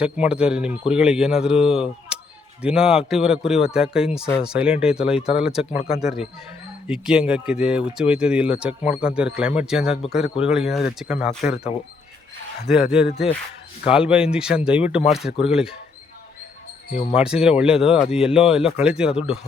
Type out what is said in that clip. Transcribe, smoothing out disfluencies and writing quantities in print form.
Check ಮಾಡ್ತಾಯಿರಿ ನಿಮ್ಮ ಕುರಿಗಳಿಗೆ ಏನಾದರೂ. ದಿನ ಆಕ್ಟಿವ್ ಇರೋ ಕುರಿ ಇವತ್ತು ಯಾಕೆ ಹಿಂಗೆ ಸೈಲೆಂಟ್ ಐತಲ್ಲ, ಈ ಥರ ಎಲ್ಲ ಚೆಕ್ ಮಾಡ್ಕೊಂತೀರಿ. ಇಕ್ಕಿ ಹೆಂಗೆ ಹಾಕಿದೆ, ಉಚ್ಚಿ ಹೋಯ್ತದೆ ಇಲ್ಲ ಚೆಕ್ ಮಾಡ್ಕೊಂತೀರಿ. ಕ್ಲೈಮೇಟ್ ಚೇಂಜ್ ಆಗಬೇಕಾದ್ರೆ ಕುರಿಗಳಿಗೆ ಏನಾದರೂ ಹೆಚ್ಚು ಕಮ್ಮಿ ಆಗ್ತಾ ಇರ್ತಾವೆ. ಅದೇ ರೀತಿ ಕಾಲು ಬಾಯಿ ಇಂಜೆಕ್ಷನ್ ದಯವಿಟ್ಟು ಮಾಡಿಸ್ರಿ ಕುರಿಗಳಿಗೆ. ನೀವು ಮಾಡಿಸಿದ್ರೆ ಒಳ್ಳೆಯದು. ಅದು ಎಲ್ಲೋ ಎಲ್ಲೋ ಕಳೀತೀರ ದುಡ್ಡು.